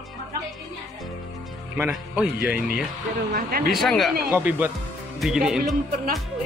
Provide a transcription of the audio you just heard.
Mana? Oh iya ini ya. Di rumah kan. Bisa nggak kopi buat diginiin? Belum pernah.